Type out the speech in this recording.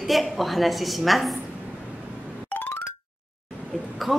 てお話しします。今